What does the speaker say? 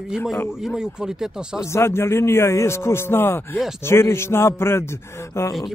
Imaju kvalitetan sastav. Zadnja linija je iskusna, jeste, Ćirić napred.